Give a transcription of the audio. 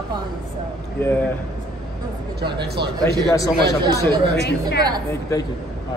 So. Yeah. John, thanks a lot. Thank you guys so much. I appreciate it. Thank you. Thank you. Thank you.